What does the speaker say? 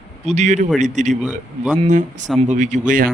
പുതിയൊരു വഴിത്തിരിവ് വന്ന് സംഭവിക്കുകയാണ്.